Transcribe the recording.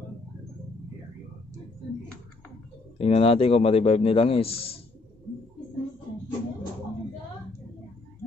Tingnan natin kung ma-revive ni Langis.